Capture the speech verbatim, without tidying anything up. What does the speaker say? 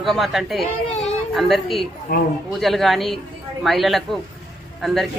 దుర్గమాత అంటే అందరికీ పూజలు కానీ మహిళలకు అందరికీ.